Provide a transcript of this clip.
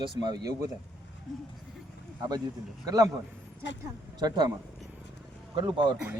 ચશ્મા આવી ગયા એવું બધા. આ બાજુ કેટલામાં ફોન? છઠ્ઠા. છઠ્ઠામાં. કેટલું પાવરફુલ?